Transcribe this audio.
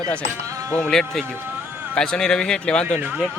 હતા સાહેબ, બહુ લેટ થઈ ગયું. કાલ શનિ રવિ છે એટલે વાંધો નહીં, લેટ.